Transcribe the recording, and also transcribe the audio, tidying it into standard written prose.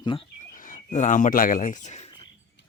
ना, जरा आंबट लागायला लागले.